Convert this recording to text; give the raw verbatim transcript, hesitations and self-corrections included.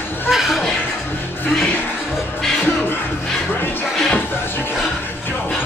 Four, three, two, ready, jump down as fast as you can. Go.